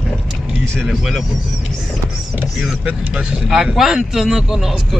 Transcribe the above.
Y se le fue la oportunidad. Y respeto para ese señor. ¿A cuántos no conozco?